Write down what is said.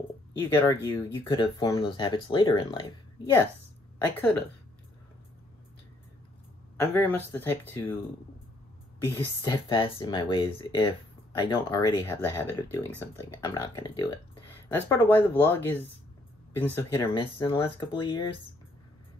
You could argue you could have formed those habits later in life. Yes, I could have. I'm very much the type to be steadfast in my ways. If I don't already have the habit of doing something, I'm not going to do it. And that's part of why the vlog has been so hit or miss in the last couple of years.